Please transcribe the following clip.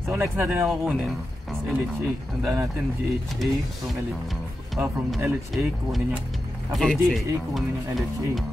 So next natin na kukunin is LHA. Tandaan natin GHA from LHA kukunin nyo. From GHA kukunin yung LHA.